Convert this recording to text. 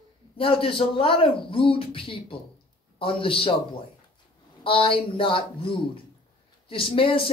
Now, there's a lot of rude people on the subway. I'm not rude. This man said,